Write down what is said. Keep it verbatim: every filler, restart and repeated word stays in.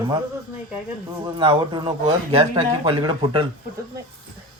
मग? नाही काय करणार? तू नावं ठेवू नकोस, गॅस टाकी पलीकडे फुटल. फुटत नाही.